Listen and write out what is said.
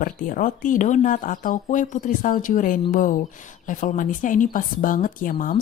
Seperti roti, donat, atau kue putri salju rainbow. Level manisnya ini pas banget ya Mams.